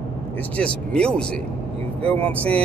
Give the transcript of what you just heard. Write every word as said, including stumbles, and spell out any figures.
It's just music. You feel what I'm saying?